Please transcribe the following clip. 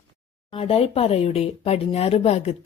മാടായിപ്പാറയുടെ പടിഞ്ഞാറ് ഭാഗത്ത്.